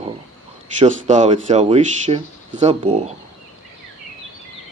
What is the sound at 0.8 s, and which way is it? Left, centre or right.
Speech, right.